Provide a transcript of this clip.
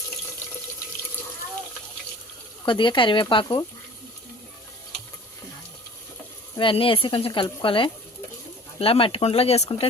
కొద్దిగా కరివేపాకు, ఇవన్నీ వేసి కొంచెం కలుపుకోవాలి. ఇలా మట్టి కుండలో చేసుకుంటే.